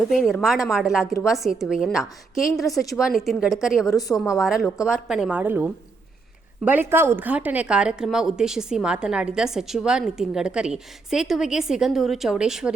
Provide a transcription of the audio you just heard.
ನಡುವೆ ನಿರ್ಮಾಣ ಮಾಡಲಾಗಿರುವ ಸೇತುವೆಯನ್ನ ಕೇಂದ್ರ ಸಚಿವ ನಿತಿನ್ ಗಡ್ಕರಿ ಅವರು ಸೋಮವಾರ ಲೋಕಾರ್ಪಣೆ ಮಾಡಲು ಬಳಿಕ ಉದ್ಘಾಟನೆ ಕಾರ್ಯಕ್ರಮ ಉದ್ದೇಶಿಸಿ ಮಾತನಾಡಿದ ಸಚಿವ ನಿತಿನ್ ಗಡ್ಕರಿ, ಸೇತುವೆಗೆ ಸಿಗಂದೂರು ಚೌಡೇಶ್ವರಿ.